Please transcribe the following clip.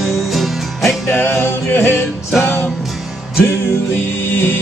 Hang down your head, Tom Dooley.